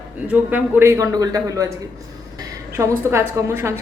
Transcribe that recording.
যোগব্যায়াম করে এই গন্ডগোলটা হলো আজকে। সমস্ত কাজকর্ম।